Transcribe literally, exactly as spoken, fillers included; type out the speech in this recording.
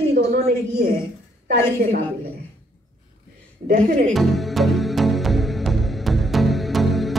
इन दोनों ने की है, तारीफ काबिल है। डेफिनेटली।